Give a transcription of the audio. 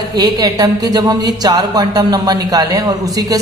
एक एटम के जब हम ये चार क्वांटम नंबर निकालें और उसी के